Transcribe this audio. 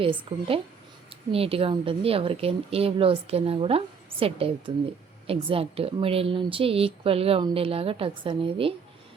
వేసుకుంటే నీట్గా ఉంటుంది. ఎవరికైనా ఏ బ్లౌజ్కైనా కూడా సెట్ అవుతుంది. ఎగ్జాక్ట్ మిడిల్ నుంచి ఈక్వల్గా ఉండేలాగా టక్స్ అనేది.